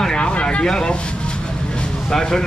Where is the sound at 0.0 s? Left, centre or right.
Left.